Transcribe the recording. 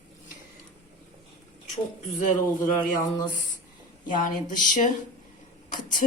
Çok güzel oldular yalnız. Yani dışı kıtır.